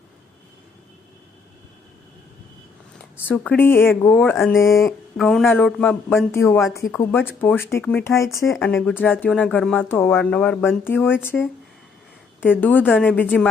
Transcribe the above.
સુખડી એ ગોળ અને ઘઉંના લોટમાં બનતી હોવાથી ખૂબ જ પૌષ્ટિક મીઠાઈ છે અને ગુજરાતીઓના ઘરમાં તો અવારનવાર બનતી હોય છે. તે દૂધ અને બીજી